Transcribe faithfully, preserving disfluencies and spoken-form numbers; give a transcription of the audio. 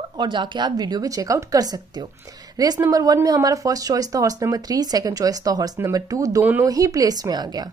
और जाके आप वीडियो भी चेकआउट कर सकते हो। Race number one में हमारा फर्स्ट चॉइस था horse number three, second choice था horse number two, दोनों ही प्लेस में आ गया।